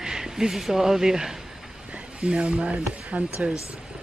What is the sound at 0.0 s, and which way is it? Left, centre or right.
Speech, centre.